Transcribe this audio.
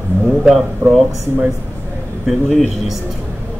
Muda a proxy, mas pelo registro.